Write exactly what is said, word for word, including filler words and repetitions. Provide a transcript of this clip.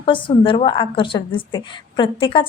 खूपच सुंदर व आकर्षक दिसते. प्रत्येकाचा.